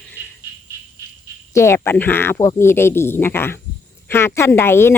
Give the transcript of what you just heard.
แก้ปัญหาพวกนี้ได้ดีนะคะ หากท่านใด